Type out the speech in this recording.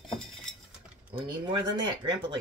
We need more than that. Grandpa